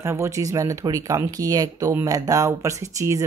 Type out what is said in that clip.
था, वो चीज़ मैंने थोड़ी कम की है। एक तो मैदा, ऊपर से चीज़।